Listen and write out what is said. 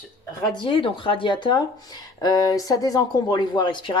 Radié, donc radiata, ça désencombre les voies respiratoires.